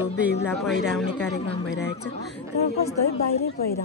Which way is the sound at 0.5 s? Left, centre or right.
Centre.